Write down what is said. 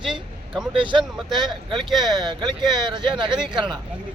Commutation ಮತ್ತು ಗಳಿಕೆ ರಜೆ ನಗದೀಕರಣ.